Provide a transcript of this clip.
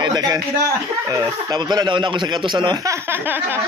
Dapat pala nauna ako sa katos, ano?